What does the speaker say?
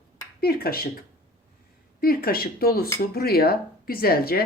Bir kaşık. Bir kaşık dolusu buraya güzelce.